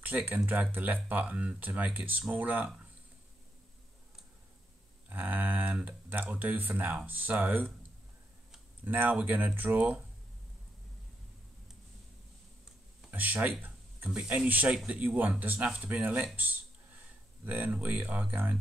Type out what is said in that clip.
Click and drag the left button to make it smaller, and that will do for now. So now we're going to draw a shape. It can be any shape that you want, doesn't have to be an ellipse. Then we are going